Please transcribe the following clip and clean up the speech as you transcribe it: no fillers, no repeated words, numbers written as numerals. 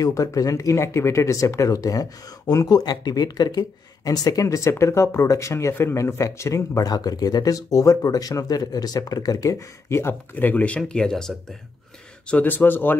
ऊपर present inactivated receptor होते हैं उनको एक्टिवेट करके and second receptor का प्रोडक्शन या फिर मैन्युफैक्चरिंग बढ़ा करके, that is over production of the receptor करके ये अप रेगुलेशन किया जा सकता है। So this was all.